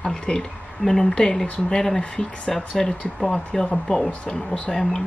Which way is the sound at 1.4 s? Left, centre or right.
Left.